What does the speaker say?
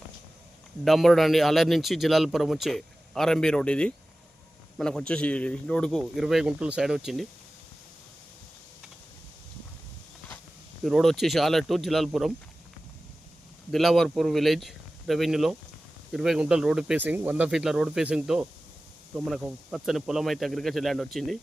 డంబర్ road అండి. ఆలేరు నుంచి జలాల్పురం వచ్చే ఆర్ఎంబి రోడ్ ఇది. మనకు వచ్చేసి రోడ్డుకు 20 గుంటల సైడ్ వచ్చింది. ఈ రోడ్ వచ్చేసి ఆలేరు టు జలాల్పురం, దిలావర్పూర్ విలేజ్ రెవెన్యూలో 20 గుంటల రోడ్డు ఫేసింగ్, 100 ఫీట్ల రోడ్డు ఫేసింగ్తో మనకు పచ్చని పొలం అయితే అగ్రికల్చర్ ల్యాండ్ వచ్చింది.